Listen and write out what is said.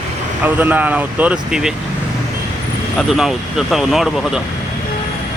ಅದನ್ನು ನಾವು ತೋರಿಸ್ತೀವಿ. ಅದು ನಾವು ತಾವು ನೋಡಬಹುದು.